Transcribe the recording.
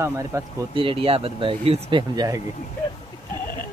हमारे पास खोती रेडिया बद बहेगी, उस पर हम जाएंगे।